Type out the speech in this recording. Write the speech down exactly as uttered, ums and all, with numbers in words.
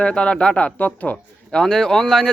তারা ডাটা তথ্য। এখন এই অনলাইনে।